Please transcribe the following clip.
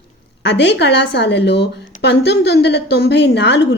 అదే కళాశాలలో 1994.